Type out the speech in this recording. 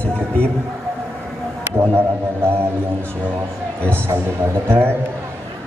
Executive, the Honorable Leoncio S. Saldivar III.